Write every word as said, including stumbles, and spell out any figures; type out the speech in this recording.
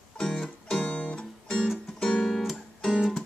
(no speech)